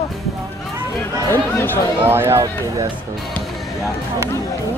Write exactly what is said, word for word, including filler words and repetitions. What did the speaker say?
Oh ja, okay, der ist gut. Ja.